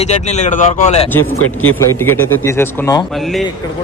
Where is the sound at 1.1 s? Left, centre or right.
Centre.